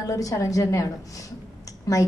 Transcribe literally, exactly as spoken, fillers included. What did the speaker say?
ഒരു ചലഞ്ച് തന്നെയാണ്. മൈ.